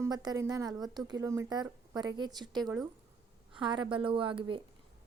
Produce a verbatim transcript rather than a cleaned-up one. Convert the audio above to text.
ಹತ್ತೊಂಬತ್ತರಿಂದ ನಲವತ್ತು ಕಿಲೋಮೀಟರ್ ವರೆಗೆ ಚಿಟ್ಟೆಗಳು ಹಾರಬಲ್ಲವುವಾಗಿವೆ.